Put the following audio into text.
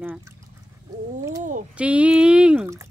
นะ โอ้ จริง